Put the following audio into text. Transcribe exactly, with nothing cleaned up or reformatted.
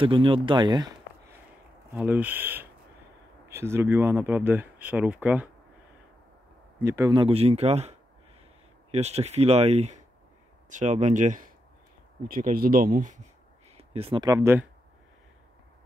Tego nie oddaję, ale już się zrobiła naprawdę szarówka. Niepełna godzinka. Jeszcze chwila i trzeba będzie uciekać do domu. Jest naprawdę